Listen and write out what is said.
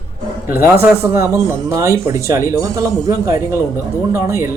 ലളിതാസഹസ്രനാമം നന്നായി പഠിച്ചാൽ ഈ ലോകത്തുള്ള മുഴുവൻ കാര്യങ്ങളുണ്ട്. അതുകൊണ്ടാണ്.